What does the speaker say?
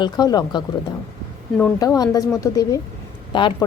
হালকাও লঙ্কা গুঁড়ো দাও, নুনটাও আন্দাজ মতো দেবে। তারপর।